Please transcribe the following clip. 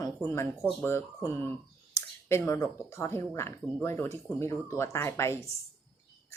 ของคุณมันโคตร work คุณ เป็นมรดกตกทอดให้ลูกหลานคุณด้วยโดยที่คุณไม่รู้ตัวตายไป